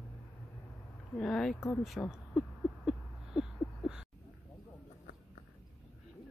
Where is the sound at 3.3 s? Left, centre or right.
Centre.